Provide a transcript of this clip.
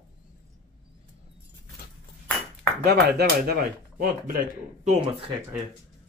Давай, давай, давай. Вот, блядь, Томас хэкає.